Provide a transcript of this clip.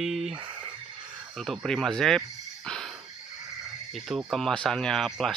Untuk Primazep itu kemasannya